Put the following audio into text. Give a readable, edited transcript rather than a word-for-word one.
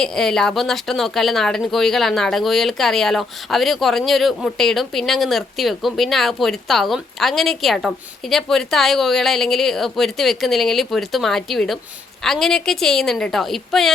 ലാഭം നഷ്ടം നോക്കാനുള്ള നാടൻ കോഴികളാണ്. നാടൻ കോഴികൾക്ക് അറിയാലോ, അവർ കുറഞ്ഞൊരു മുട്ടയിടും, പിന്നെ അങ്ങ് നിർത്തി വെക്കും, പിന്നെ പൊരുത്താകും, അങ്ങനെയൊക്കെയാട്ടോ. പിന്നെ പൊരുത്തായ കോഴികളെ അല്ലെങ്കിൽ പൊരുത്ത് വെക്കുന്നില്ലെങ്കിൽ പൊരുത്ത് മാറ്റി വിടും, അങ്ങനെയൊക്കെ ചെയ്യുന്നുണ്ട് കേട്ടോ. ഇപ്പം ഞാൻ.